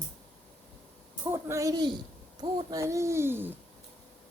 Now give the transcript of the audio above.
พูดหน่อยดิ พูดหน่อยดิ